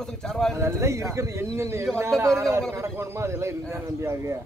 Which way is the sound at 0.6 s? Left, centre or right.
Right.